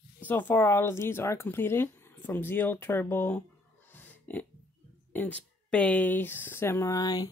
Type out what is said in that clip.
So far, all of these are completed from Zeo, Turbo, In Space, Samurai.